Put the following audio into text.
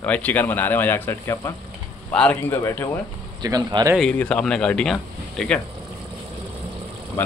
तो भाई चिकन बना रहे हैं मजाक सेट के, अपन पार्किंग पे बैठे हुए हैं, चिकन खा रहे हैं, ये सामने गाड़ियाँ, ठीक है।